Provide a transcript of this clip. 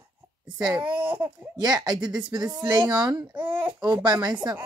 So, yeah, I did this with a sling on, all by myself.